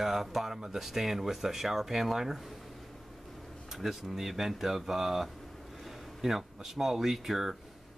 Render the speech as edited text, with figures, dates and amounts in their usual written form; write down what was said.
Bottom of the stand with a shower pan liner. This in the event of you know, a small leak or